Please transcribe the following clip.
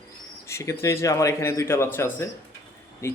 সেক্ষেত্রে এই যে আমার এখানে দুইটা বাচ্চা আছে।